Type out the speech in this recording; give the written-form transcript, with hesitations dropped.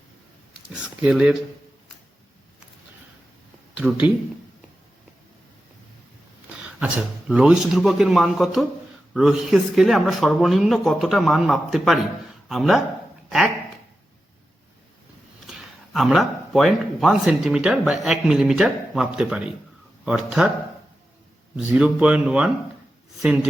স্কেলের ত্রুটি। আচ্ছা, লঘিষ্ঠ ধ্রুবকের মান কত? রৈখিক স্কেলে আমরা সর্বনিম্ন কতটা মান মাপতে পারি? আমরা 0.1 সেন্টিমিটার বা 1 মিলিমিটার মাপতে পারি, অর্থাৎ 0.1 সেন্টিমিটার।